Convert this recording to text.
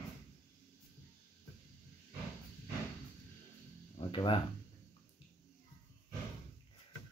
ஓகேவா?